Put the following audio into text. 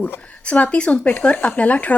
स्वाती सोनपेठकर आपल्याला ठळक.